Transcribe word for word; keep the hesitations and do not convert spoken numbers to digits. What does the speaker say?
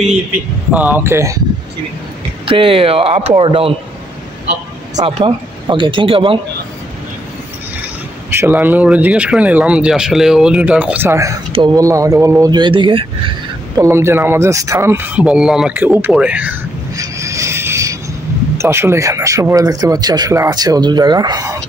Okay. Pray up or down? Up. Up, huh? Okay, thank you, abang. আসলে আমি ওরা জিজ্ঞেস করে নিলাম যে আসলে অজুটা কোথায়, তো বললাম, আমাকে বললো অজু এদিকে। বললাম যে নামাজের স্থান, বললো আমাকে উপরে। তো আসলে এখানে আসার পরে দেখতে পাচ্ছি আসলে আছে অজু জায়গা।